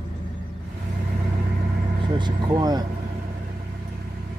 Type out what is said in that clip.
So it's a quiet.